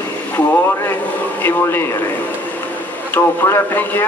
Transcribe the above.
Cuore e volere. Dopo la preghiera.